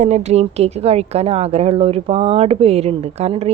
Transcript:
തന്നെ dream cake കഴിക്കാൻ ആഗ്രഹമുള്ള ഒരുപാട് പേരുണ്ട്. കാരണം ഡ്രീം